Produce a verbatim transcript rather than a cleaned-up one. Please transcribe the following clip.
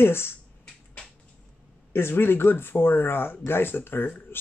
This is really good for uh, guys that are